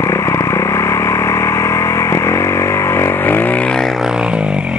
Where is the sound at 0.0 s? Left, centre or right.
Left.